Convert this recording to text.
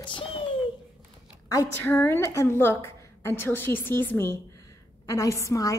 I turn and look until she sees me, and I smile.